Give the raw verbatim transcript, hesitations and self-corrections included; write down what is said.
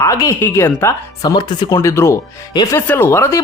ಹಾಗೆ ಹೀಗೆ ಅಂತ ಸಮರ್ಥಿಸಿಕೊಂಡಿದ್ರು. ಎಫ್ಎಸ್ಎಲ್ ವರದಿ.